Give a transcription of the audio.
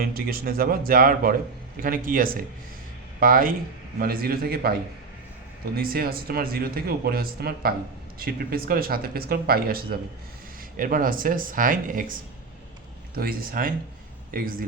ইন্টিগ্রেশনে যাবা, যাওয়ার পরে এখানে কি আছে? পাই, মানে 0 থেকে পাই। তো নিচে হচ্ছে তোমার 0 থেকে উপরে হচ্ছে তোমার পাই। শিফট প্রেস করে সাথে প্রেস করে পাই আসে যাবে। এরপর হচ্ছে সাইন এক্স, তো এই যে সাইন এক্স।